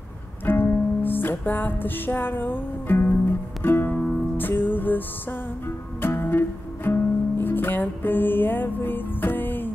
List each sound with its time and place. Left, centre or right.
0.5 s music: left